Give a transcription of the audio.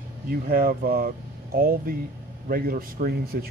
You have all the regular screens that